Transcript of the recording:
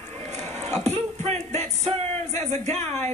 A blueprint that serves as a guide.